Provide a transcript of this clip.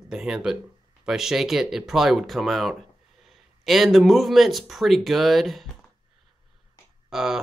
hand, but if I shake it, it probably would come out. And the movement's pretty good.